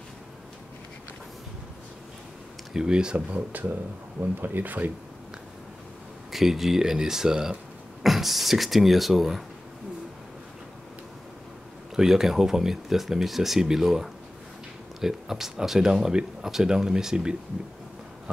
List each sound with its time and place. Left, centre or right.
2.7 s speech: centre
3.3 s speech: right
6.3 s speech: centre
11.9 s speech: centre